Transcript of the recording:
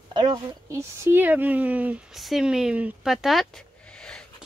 Alors ici, c'est mes patates.